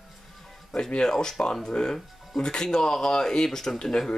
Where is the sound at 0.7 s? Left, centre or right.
Centre.